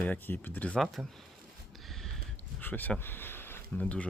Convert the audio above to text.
Як її підрізати? Щось я не дуже.